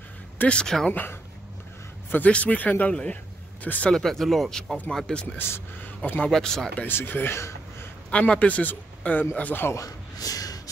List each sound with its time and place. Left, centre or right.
0.4 s speech: centre
0.8 s speech: left
3.9 s speech: centre
5.4 s a man's voice: left
6.2 s speech: centre
6.8 s speech: left
8.1 s speech: centre
10.1 s a sound: left